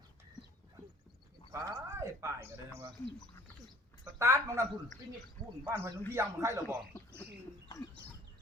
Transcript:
ไปก็ได้นะว่า สตาร์ทมองนั่นพุ่นฟินิชพุ่นบ้านหอยนุ่งเที่ยงมันใครหรอบ่